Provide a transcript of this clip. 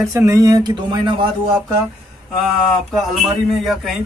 Collection नहीं है कि 2 महीना बाद वो आपका अलमारी में या कहीं।